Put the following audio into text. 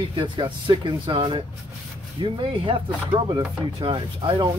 That's got Sikkens on it. You may have to scrub it a few times. I don't